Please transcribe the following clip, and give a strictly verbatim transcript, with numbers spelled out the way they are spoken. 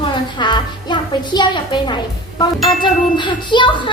นะคะ อยากไปเที่ยวอยากไปไหนต้องอาจารุณพาเที่ยวค่ะ